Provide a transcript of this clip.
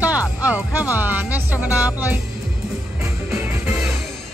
Stop. Oh, come on, Mr. Monopoly.